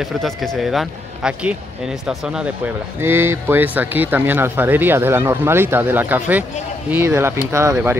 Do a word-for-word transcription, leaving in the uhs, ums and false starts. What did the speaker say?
De frutas que se dan aquí en esta zona de Puebla. Y pues aquí también alfarería de la normalita, de la café y de la pintada de varios.